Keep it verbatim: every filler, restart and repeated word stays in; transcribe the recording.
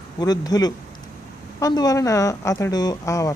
వృద్ధులు. అందువలన అతడు ఆ.